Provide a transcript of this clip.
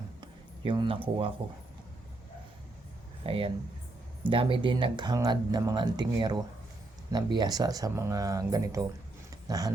Yung nakuha ko. Ayan. Dami din naghangad na mga antingero na biyasa sa mga ganito. Na.